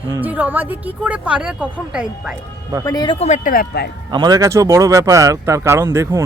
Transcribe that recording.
যে রমাদি কি করে পারে আর কখন টাইম পায়, মানে এরকম একটা ব্যাপার। আমাদের কাছেও বড় ব্যাপার। তার কারণ দেখুন।